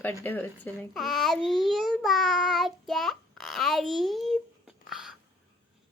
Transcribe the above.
Birthday হচ্ছে নাকি? Happy birthday. Happy.